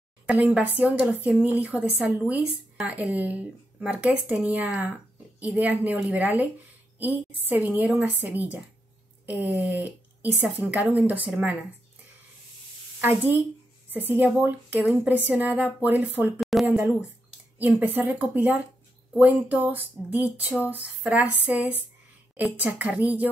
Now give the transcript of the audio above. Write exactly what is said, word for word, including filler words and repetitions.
Tras la invasión de los cien mil hijos de San Luis, el marqués tenía ideas neoliberales y se vinieron a Sevilla eh, y se afincaron en Dos Hermanas. Allí, Cecilia Böhl quedó impresionada por el folclore andaluz y empezó a recopilar cuentos, dichos, frases, eh, chascarrillos.